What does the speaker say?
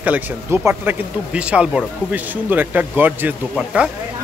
Collection. দোপাট্টাটা কিন্তু বিশাল বড়, খুবই সুন্দর একটা গর্জিয়াস দোপাট্টা।